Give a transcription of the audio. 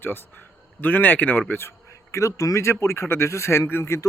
দুজনে একই নাম্বার পেয়েছো, কিন্তু তুমি যে পরীক্ষাটা দিয়েছো সেদিন কিন্তু।